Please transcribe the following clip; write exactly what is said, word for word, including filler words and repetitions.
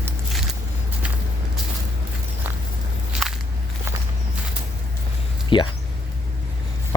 เพีย